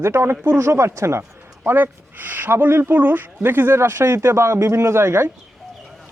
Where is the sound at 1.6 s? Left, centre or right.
Right.